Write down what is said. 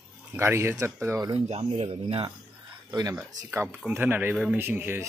ꯒꯥꯔꯤꯁꯦ ꯆꯠꯄꯗꯣ ꯂꯣꯏ ꯖꯥꯝ ꯂꯩꯔꯕꯅꯤꯅ ꯂꯣꯏꯅꯃꯛ ꯁꯤ ꯀꯨꯝꯊꯅꯔꯛꯏꯕ ꯃꯤꯁꯤꯡꯁꯦ꯫